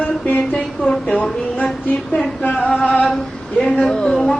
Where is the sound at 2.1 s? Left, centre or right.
Left.